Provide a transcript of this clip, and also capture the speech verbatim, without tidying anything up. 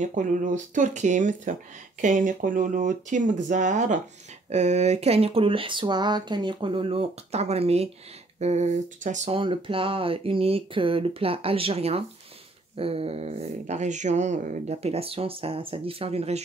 يقولوا له تركيمت، كاين يقولوا له تيمكزار، كاين يقولوا له حسوه، كاين يقولوا له قطع برمي. De toute façon, le plat unique, le plat algérien. Euh, la région, l'appellation, ça, ça diffère d'une région.